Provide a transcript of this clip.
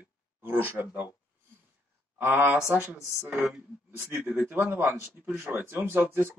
Грошы отдал. А Саша с Лидой говорит: «Иван Иванович, не переживайте». Он взял детскую.